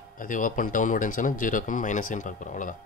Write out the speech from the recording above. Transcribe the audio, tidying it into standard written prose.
அதே open downward இருந்துச்சுன்னா 0, -ஏன்னு பார்க்க போகிறோம். அவ்வளோதான்.